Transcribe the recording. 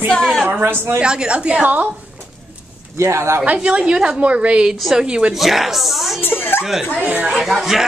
Beat me in arm wrestling? Yeah, I'll get Paul? Yeah, that one. I feel like you would have more rage, so he would. Yes! Good. Yes!